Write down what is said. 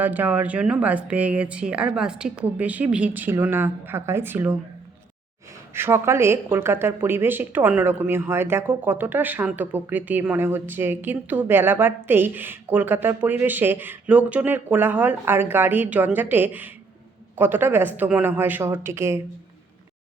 যাওয়ার জন্য বাস পেয়ে গেছি। আর বাসটি খুব বেশি ভিড় ছিল না, ফাঁকাই ছিল। সকালে কলকাতার পরিবেশ একটু অন্যরকমই হয়। দেখো কতটা শান্ত প্রকৃতির মনে হচ্ছে, কিন্তু বেলা বাড়তেই কলকাতার পরিবেশে লোকজনের কোলাহল আর গাড়ির জঞ্জাটে কতটা ব্যস্ত মনে হয় শহরটিকে।